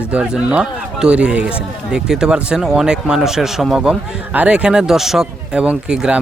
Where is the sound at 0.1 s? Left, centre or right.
Right.